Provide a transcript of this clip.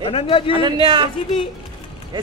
Ananya ji. Ananya.